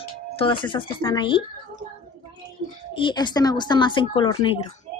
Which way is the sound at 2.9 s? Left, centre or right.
Centre.